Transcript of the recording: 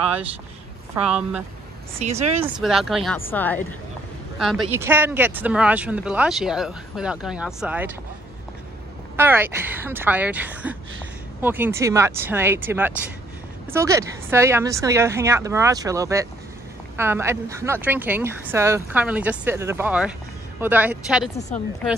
Mirage from Caesars without going outside. But you can get to the Mirage from the Bellagio without going outside. All right, I'm tired. Walking too much and I ate too much. It's all good. So yeah, I'm just gonna go hang out at the Mirage for a little bit. I'm not drinking, so can't really just sit at a bar. Although I chatted to some person.